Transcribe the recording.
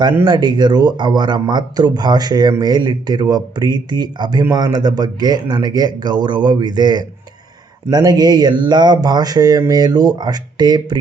ಕನ್ನಡಿಗರು ಅವರ ಮಾತೃಭಾಷೆಯ ಮೇಲಿಟ್ಟಿರುವ ಪ್ರೀತಿ ಅಭಿಮಾನದ ಬಗ್ಗೆ ನನಗೆ ಗೌರವವಿದೆ. ನನಗೆ ಎಲ್ಲ ಭಾಷೆಯ ಮೇಲೂ ಅಷ್ಟೇ.